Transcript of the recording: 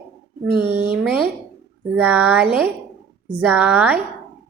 മീമ്, ദാല്, സായ്.